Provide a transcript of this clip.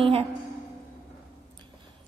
है।